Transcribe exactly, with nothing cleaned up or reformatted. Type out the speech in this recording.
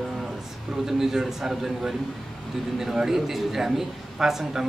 पूर्वोत्तर म्युजिक सार्वजनिक गऱ्यौँ दुई तिन दिन अगाडि। त्यसपछि हामी पासाङ तामाङ।